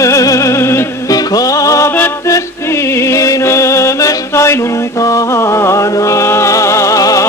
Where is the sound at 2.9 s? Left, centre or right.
Left.